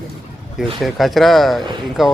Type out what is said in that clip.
కచరా ఇంకా.